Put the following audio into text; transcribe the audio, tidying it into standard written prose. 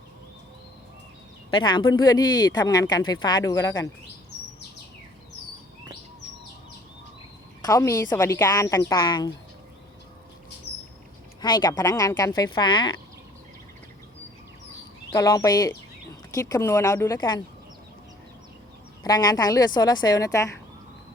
ไปถามเพื่อนๆที่ทำงานการไฟฟ้าดูก็แล้วกัน เขามีสวัสดิการต่างๆ ให้กับพนักงานการไฟฟ้า ก็ลองไปคิดคำนวณเอาดูแล้วกัน พลังงานทางเลือกโซลาร์เซลล์นะจ๊ะ